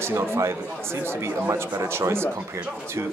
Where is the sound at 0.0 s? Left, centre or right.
Right.